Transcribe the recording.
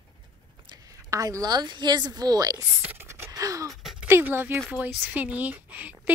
I love his voice. They love your voice, Finny. They